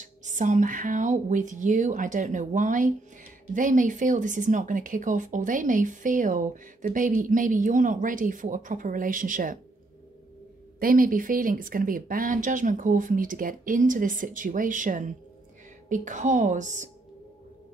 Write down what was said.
Somehow with you. I don't know why. They may feel this is not going to kick off, or they may feel that maybe you're not ready for a proper relationship. They may be feeling it's going to be a bad judgment call for me to get into this situation because